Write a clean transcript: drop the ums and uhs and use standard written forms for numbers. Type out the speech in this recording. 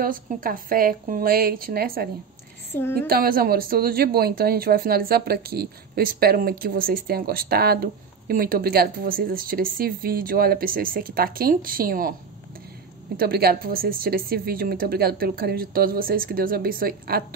Com café, com leite, né, Sarinha? Sim. Então, meus amores, tudo de bom. Então, a gente vai finalizar por aqui. Eu espero muito que vocês tenham gostado. E muito obrigado por vocês assistirem esse vídeo. Olha, pessoal, esse aqui tá quentinho, ó. Muito obrigado por vocês assistirem esse vídeo. Muito obrigado pelo carinho de todos vocês. Que Deus abençoe a todos.